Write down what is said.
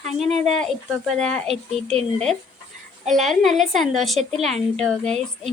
അങ്ങനെ അതാ ഇപ്പോൾ അതാ എത്തിയിട്ടുണ്ട്. എല്ലാവരും നല്ല സന്തോഷത്തിലാണ് കേട്ടോ ഗൈസ്.